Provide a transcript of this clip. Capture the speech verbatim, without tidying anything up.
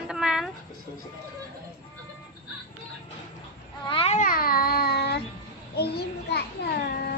Teman. Halo. Ini bukanya.